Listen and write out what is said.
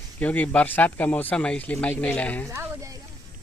क्योंकि बरसात का मौसम है इसलिए माइक नहीं लाए हैं।